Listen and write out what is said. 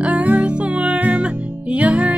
Earthworm, you're